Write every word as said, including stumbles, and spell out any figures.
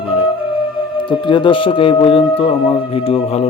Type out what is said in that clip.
পারে। তো প্রিয় দর্শক, এই পর্যন্ত। আমার ভিডিও ভালো।